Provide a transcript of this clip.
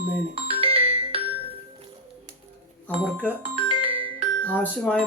അവർക്ക് ആവശ്യമായ.